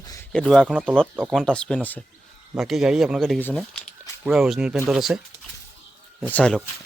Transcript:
এই দুৱাৰখনৰ তলত অকণমান টাচ পেইণ্ট আছে। বাকী গাড়ী আপোনালোকে দেখিছেনে, পূৰা অৰিজিনেল পেইণ্টত আছে, চাই লওক।